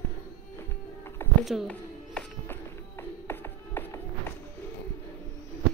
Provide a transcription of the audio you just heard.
तो चलो।